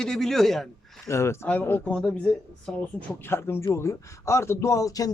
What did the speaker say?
Edebiliyor yani. Evet. Abi o konuda bize sağ olsun çok yardımcı oluyor. Artı doğal kendi.